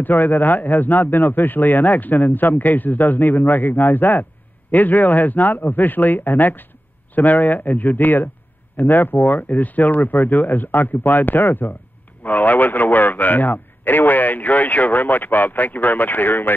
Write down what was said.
Territory that has not been officially annexed, and in some cases doesn't even recognize that. Israel has not officially annexed Samaria and Judea, and therefore it is still referred to as occupied territory. Well, I wasn't aware of that. Yeah. Anyway, I enjoyed your show very much, Bob. Thank you very much for hearing my